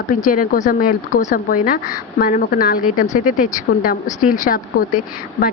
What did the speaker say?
Shopping చేయడం కోసం, help కోసం పోయినా మనం ఒక 4 ఐటమ్స్ అయితే తెచ్చుకుంటాం. స్టీల్ షాప్కి పోతే.